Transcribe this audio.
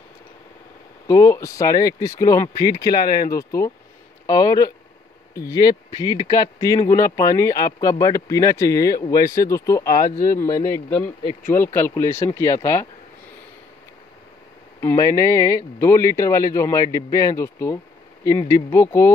तो 31.5 किलो हम फीड खिला रहे हैं दोस्तों, और ये फीड का 3 गुना पानी आपका बर्ड पीना चाहिए। वैसे दोस्तों आज मैंने एकदम एक्चुअल कैलकुलेशन किया था, मैंने 2 लीटर वाले जो हमारे डिब्बे हैं दोस्तों, इन डिब्बों को